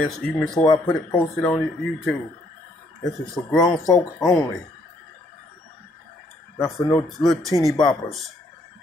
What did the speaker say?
This even before I put it posted on YouTube. This is for grown folk only. Not for no little teeny boppers.